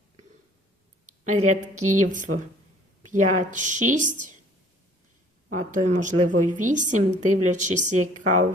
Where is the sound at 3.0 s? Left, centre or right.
Right.